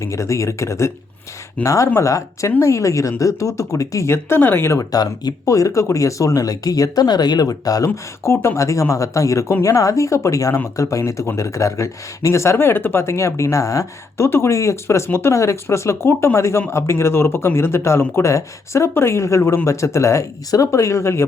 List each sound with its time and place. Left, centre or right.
0.0 s speech: left
4.8 s speech: left
8.2 s speech: left